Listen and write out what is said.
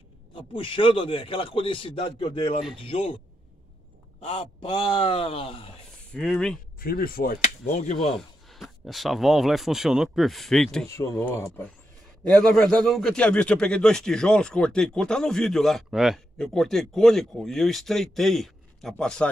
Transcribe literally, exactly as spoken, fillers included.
Tá puxando, André, aquela conicidade que eu dei lá no tijolo. Rapaz! Firme, hein? Firme e forte. Vamos que vamos. Essa válvula aí funcionou perfeito, hein? Funcionou, rapaz. É, na verdade eu nunca tinha visto. Eu peguei dois tijolos, cortei, tá no vídeo lá. É. Eu cortei cônico e eu estreitei a passagem.